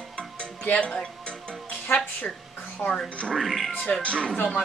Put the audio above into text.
get a capture card to film my